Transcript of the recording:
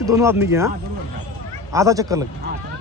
दोनों आदमी के? हाँ, आधा चक्कर लग।